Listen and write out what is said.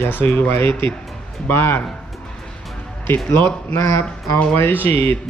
จะซื้อไว้ติดบ้าน ติดรถนะครับ เอาไว้ฉีด